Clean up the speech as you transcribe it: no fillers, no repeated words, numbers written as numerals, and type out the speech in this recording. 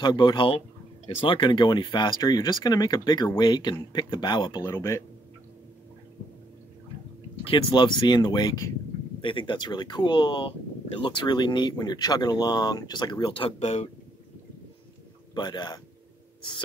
Tugboat hull. It's not going to go any faster. You're just going to make a bigger wake and pick the bow up a little bit. Kids love seeing the wake. They think that's really cool. It looks really neat when you're chugging along, just like a real tugboat. But